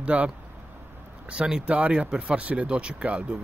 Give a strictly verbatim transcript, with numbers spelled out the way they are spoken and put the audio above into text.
Sanitaria per farsi le docce calde.